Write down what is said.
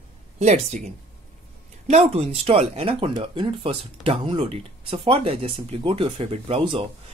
Let's begin. Now to install Anaconda, you need to first download it. So for that, just simply go to your favorite browser.